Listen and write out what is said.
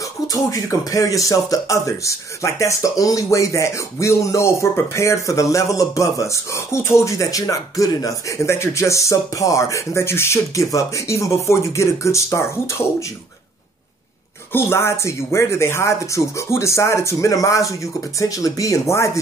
Who told you to compare yourself to others? Like that's the only way that we'll know if we're prepared for the level above us. Who told you that you're not good enough and that you're just subpar and that you should give up even before you get a good start? Who told you? Who lied to you? Where did they hide the truth? Who decided to minimize who you could potentially be, and why did